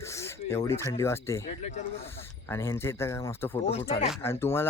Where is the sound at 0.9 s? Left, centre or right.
Centre.